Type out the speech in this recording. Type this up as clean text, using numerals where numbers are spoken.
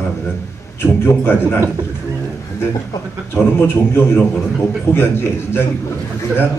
하면은 존경까지는 아니더라도. 근데 저는 뭐 존경 이런 거는 뭐 포기한 지 애진작이고요. 그냥.